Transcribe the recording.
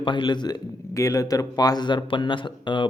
पाहिलं गेलं तर 5050.